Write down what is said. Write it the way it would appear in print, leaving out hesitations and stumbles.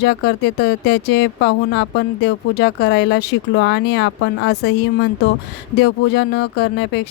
करते तर त्याचे पाहून आपण देवपूजा करायला शिकलो. आणि आपण असंही म्हणतो, देवपूजा न करण्यापेक्षा.